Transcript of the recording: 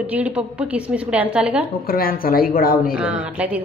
జీడిపప్పు కిస్మిస్ కూడా ఎంచాలిగా. ఒక్కరు వేయించాలి, అవి కూడా ఆవు నెయ్యి. అట్లయితే.